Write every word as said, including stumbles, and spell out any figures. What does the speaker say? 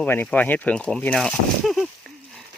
วันนี้พ่อเฮ็ดเผิงขมพี่น้อง